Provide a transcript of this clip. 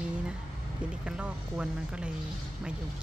นี้นะ ทีนี้กระรอกกวนมันก็เลยมาอยู่